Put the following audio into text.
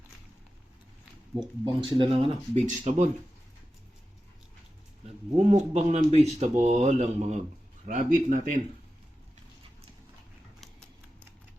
Mukbang sila ng ano, vegetable. Nagmumukbang ng vegetable ang mga rabbit natin.